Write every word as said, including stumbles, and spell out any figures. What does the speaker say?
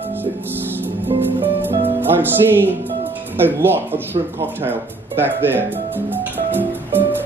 Six. I'm seeing a lot of shrimp cocktail back there.